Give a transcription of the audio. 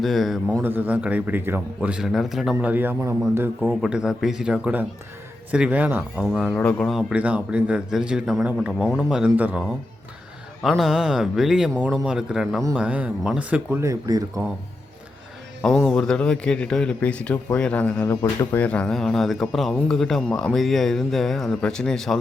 மௌனத்தை தான் கடைப்பிடிக்கிறோம். ஒரு சில நேரத்தில் நம்மள அறியாமல் நம்ம வந்து கோவப்பட்டு ஏதாவது பேசிட்டா கூட, சரி வேணாம், அவங்களோட குணம் அப்படி தான் அப்படிங்கிறத தெரிஞ்சுக்கிட்டு நம்ம என்ன பண்ணுறோம், மௌனமாக இருந்துடுறோம். ஆனால் வெளியே மௌனமாக இருக்கிற நம்ம மனசுக்குள்ளே எப்படி இருக்கோம்? அவங்க ஒரு தடவை கேட்டுட்டோ இல்லை பேசிட்டோ போயிடுறாங்க, சண்டை போட்டுட்டு போயிடுறாங்க. ஆனால் அதுக்கப்புறம் அவங்கக்கிட்ட அமைதியாக இருந்த அந்த பிரச்சனையை சால்வ்.